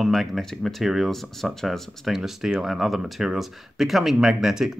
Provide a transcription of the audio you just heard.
Non-magnetic materials such as stainless steel and other materials becoming magnetic.